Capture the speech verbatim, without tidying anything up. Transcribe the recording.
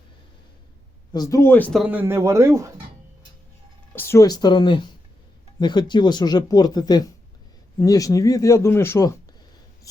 З другої сторони не варив. З цієї сторони не хотілося вже портити внешний вид. Я думаю, що.